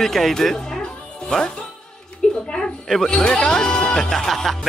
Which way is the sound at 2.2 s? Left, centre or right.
Centre.